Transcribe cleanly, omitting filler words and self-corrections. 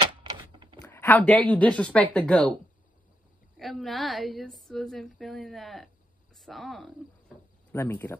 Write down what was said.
How dare you disrespect the GOAT? I'm not. I just wasn't feeling that song. Let me get up.